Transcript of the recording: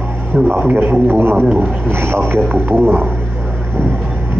Ake pupunga tu, ake pupunga.